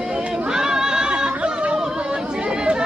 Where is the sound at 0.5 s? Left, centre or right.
Centre.